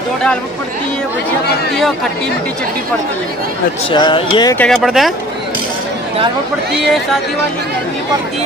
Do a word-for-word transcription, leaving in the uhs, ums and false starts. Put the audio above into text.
दो दाल पड़ती है, भुजिया पड़ती है और खट्टी मीठी चटनी पड़ती है। अच्छा, ये क्या क्या पड़ता है? दाल पड़ती है, सादी वाली चटनी पड़ती है।